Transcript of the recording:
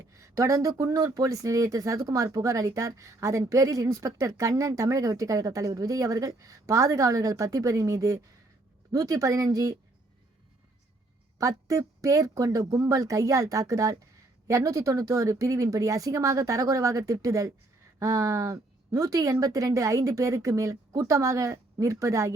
தொடர்ந்து குன்னூர் போலீஸ் நிலையத்தில் சரத்குமார் புகார் அளித்தார். அதன் பேரில் இன்ஸ்பெக்டர் கண்ணன், தமிழக வெற்றிக் கழக தலைவர் விஜய் அவர்கள் பாதுகாவலர்கள் 10 பேரின் மீது 115 10 பேர் கொண்ட கும்பல் கையால் தாக்குதல், 291 பிரிவின்படி அசிங்கமாக தரக்குறைவாக திட்டுதல், 182 5 பேருக்கு மேல் கூட்டமாக நிற்பது ஆகிய.